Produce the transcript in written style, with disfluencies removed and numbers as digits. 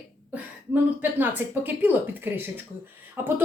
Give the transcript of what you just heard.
Минут 15 покипіло під кришечкою, а потім.